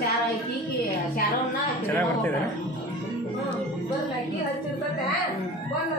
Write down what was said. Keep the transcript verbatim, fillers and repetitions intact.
ಚೆನ್ನಾಗಿ ಬರ್ತಿದೆ. ಬರ್ಲಾಕಿ ಹಚ್ಚಿರ್ತತೆ. ಬಂದ್ರ.